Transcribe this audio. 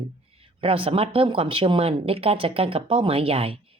เราสามารถเพิ่มความเชื่อมั่นในการจัดการกับเป้าหมายใหญ่